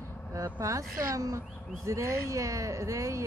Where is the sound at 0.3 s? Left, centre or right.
Right.